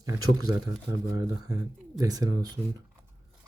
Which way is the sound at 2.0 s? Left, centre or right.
Centre.